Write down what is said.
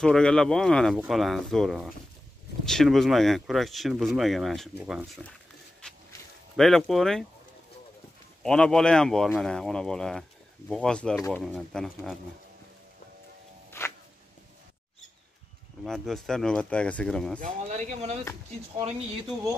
So'raganlar bormi mana buqalarni zo'ri. Tishini buzmagan, kurak tishini buzmagan mana shu buqani. Baylab qo'ying. Ona bola ham bor mana, ona bola. Bo'g'ozlar bor mana, taniqlar. Hurmatli do'stlar, navbatdagi sigirimiz. Jamoalarga mana biz ikkinchi qoringa yetib.